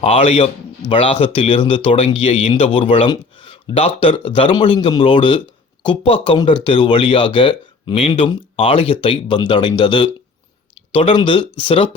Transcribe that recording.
ஆலய வளாகத்தில் இருந்து தொடங்கிய இந்த ஊர்வலம் டாக்டர் தர்மலிங்கம் ரோடு, குப்பா கவுண்டர் தெரு வழியாக மீண்டும் ஆலயத்தை வந்தடைந்தது. தொடர்ந்து சிறப்பு